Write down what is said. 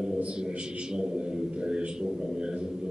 Nagyon színes és nagyon erőteljes programja ezúttal.